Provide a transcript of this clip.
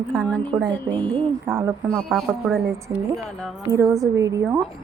ఇంకా అన్నం కూడా అయిపోయింది. ఇంకా ఆలోపే మా పాప కూడా లేచింది. ఈరోజు వీడియో.